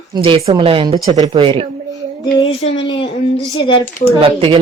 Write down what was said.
దేశముల యందు చెదిరిపోయిరి. దేశములందు చెదరిపోయి. భక్తిగల.